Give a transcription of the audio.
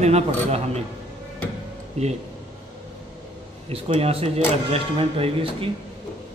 लेना पड़ेगा हमें। ये इसको यहाँ से ये एडजस्टमेंट रहेगी इसकी।